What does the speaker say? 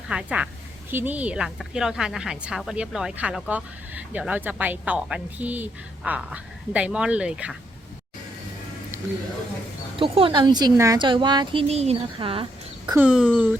คะจากที่นี่หลังจากที่เราทานอาหารเช้าก็เรียบร้อยค่ะ แล้วก็เดี๋ยวเราจะไปต่อกันที่ ไดมอนด์เลยค่ะ ทุกคนเอาจริงๆนะจอยว่าที่นี่นะคะ คือ